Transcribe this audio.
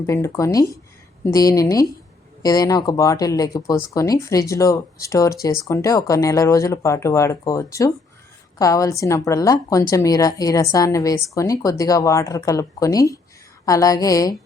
పిండుకొని దీనిని ఏదైనా ఒక బాటిల్లోకి పోసుకొని ఫ్రిడ్జ్లో స్టోర్ చేసుకుంటే ఒక నెల రోజుల పాటు వాడుకోవచ్చు. కావలసినప్పుడల్లా కొంచెం ఈ రసాన్ని వేసుకొని కొద్దిగా వాటర్ కలుపుకొని అలాగే.